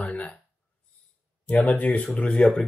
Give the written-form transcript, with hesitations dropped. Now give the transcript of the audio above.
Я надеюсь, вы, друзья,